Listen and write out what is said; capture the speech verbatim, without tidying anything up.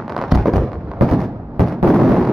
(no speech)